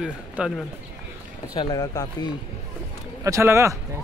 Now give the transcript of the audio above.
ताजमहल अच्छा लगा, काफ़ी अच्छा लगा।